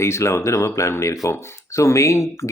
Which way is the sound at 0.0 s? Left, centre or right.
Left.